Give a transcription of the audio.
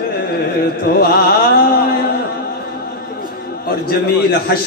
तो आया। और जमील।